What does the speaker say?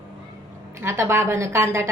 आता बाबानं कांदा.